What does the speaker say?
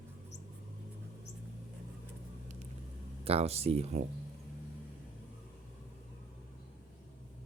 946